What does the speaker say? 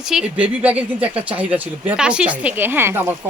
এই বেবি ব্যাগের কিন্তু একটা চাহিদা ছিল, ব্যাপক চাহিদা। কাশিস থেকে, হ্যাঁ। কিন্তু আমার।